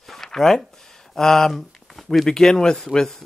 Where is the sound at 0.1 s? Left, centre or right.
Centre.